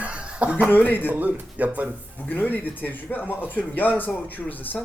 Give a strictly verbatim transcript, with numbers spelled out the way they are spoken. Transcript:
Bugün öyleydi. Olur, yaparız. Bugün öyleydi tecrübe ama atıyorum yarın sabah uçuyoruz desen.